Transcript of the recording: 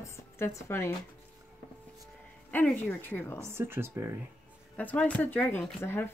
That's funny. Energy retrieval. Sitrus berry. That's why I said dragon, because I had a